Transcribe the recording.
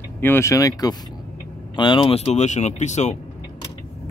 Имаше някакъв, на едно место беше написал.